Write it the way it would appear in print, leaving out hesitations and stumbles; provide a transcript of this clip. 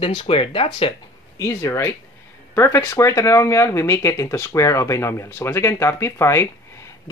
Then squared. That's it. Easy, right? Perfect square trinomial, we make it into square of binomial. So once again, copy 5.